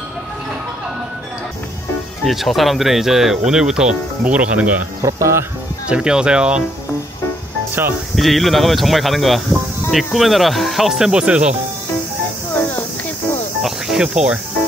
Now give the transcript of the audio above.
이제 저 사람들은 이제 오늘부터 묵으러 가는 거야. 부럽다. 재밌게 노세요. 자, 이제 일로 나가면 정말 가는 거야. 이 꿈의 나라 하우스텐보스에서. 아, 폴.